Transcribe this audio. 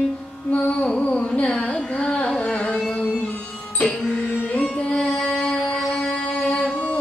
మౌనభావం.